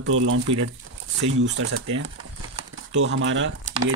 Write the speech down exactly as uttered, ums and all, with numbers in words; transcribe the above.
Prolong period से use कर सकते हैं। तो हमारा ये।